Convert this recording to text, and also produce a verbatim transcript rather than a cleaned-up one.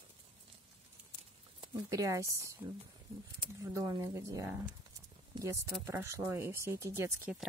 Грязь в доме, где детство прошло, и все эти детские травмы.